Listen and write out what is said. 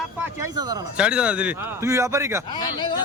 40,000. 40,000 दिली. तुम्ही व्यापारी का?